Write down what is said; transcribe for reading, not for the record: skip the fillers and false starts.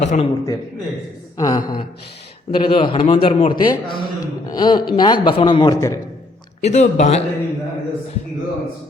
ಬಸವಣ್ಣ ಮೂರ್ತಿ ರೀ. ಹಾಂ, ಅಂದ್ರೆ ಇದು ಹನುಮಂತರ ಮೂರ್ತಿ, ಮ್ಯಾಗ ಬಸವಣ್ಣ ಮೂರ್ತಿ ರೀ. ಇದು. ಇದು.